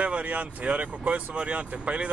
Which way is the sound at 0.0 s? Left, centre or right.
Right.